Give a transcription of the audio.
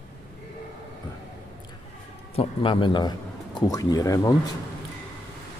To mamy na kuchni remont.